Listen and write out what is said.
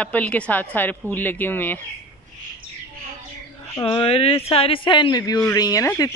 Apple के साथ सारे फूल लगे हुए हैं और सारे सहन में भी उड़ रही हैं ना।